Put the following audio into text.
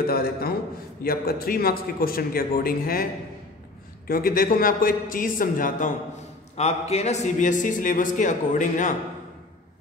बता देता हूँ, ये आपका 3 मार्क्स के क्वेश्चन के अकॉर्डिंग है, क्योंकि देखो मैं आपको एक चीज़ समझाता हूँ, आपके ना CBSE syllabus के अकॉर्डिंग ना।